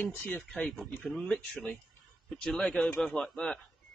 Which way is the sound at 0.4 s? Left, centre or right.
Centre.